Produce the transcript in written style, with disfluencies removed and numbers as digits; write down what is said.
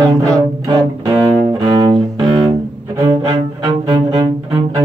Up, up.